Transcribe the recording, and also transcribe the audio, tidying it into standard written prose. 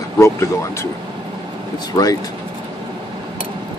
Rope to go onto. It's right.